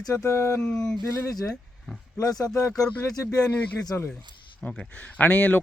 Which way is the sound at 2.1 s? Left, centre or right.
Left.